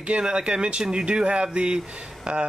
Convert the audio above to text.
Again, like I mentioned, you do have the